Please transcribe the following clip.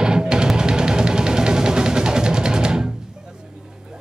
(no speech)